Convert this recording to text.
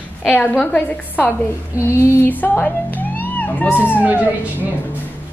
É, alguma coisa que sobe aí. Isso, olha que A moça ensinou direitinho.